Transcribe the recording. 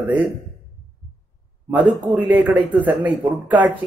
மதுக்கூரிலே கிடைத்து சென்னை பொருட்காட்சி.